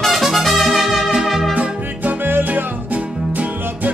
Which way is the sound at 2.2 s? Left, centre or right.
Right.